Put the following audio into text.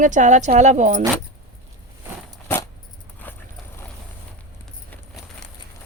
చాలా చాలా బాగుంది.